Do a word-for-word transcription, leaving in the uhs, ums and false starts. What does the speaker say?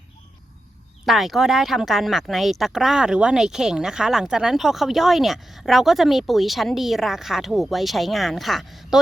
ต่ายก็ได้ทำการหมักในตะกร้าหรือว่าในเข่งนะคะ หลังจากนั้นพอเขาย่อยเนี่ย เราก็จะมีปุ๋ยชั้นดีราคาถูกไว้ใช้งานค่ะตัว